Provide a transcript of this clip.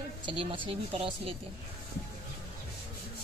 चलिए मछली भी परोस लेते हैं।